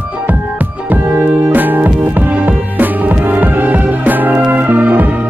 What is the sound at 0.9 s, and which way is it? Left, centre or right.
Music, right.